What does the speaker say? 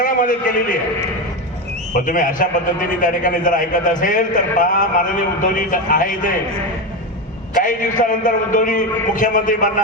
मदत केलेली आहे. पण तुम्ही अशा पद्धतीने त्या ठिकाणी जर ऐकत असेल तर पहा, माननीय उद्धवजी आहे इथे. काही दिवसानंतर उद्धवजी मुख्यमंत्री बनणार.